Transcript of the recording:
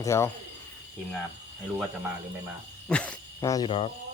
แถว ทีมงานไม่รู้ว่าจะมาหรือไม่มา น่าอยู่ดอก